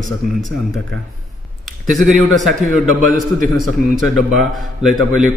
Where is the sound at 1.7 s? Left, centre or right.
Centre.